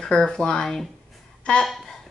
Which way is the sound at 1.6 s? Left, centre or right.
Centre.